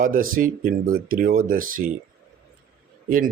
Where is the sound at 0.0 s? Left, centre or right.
Right.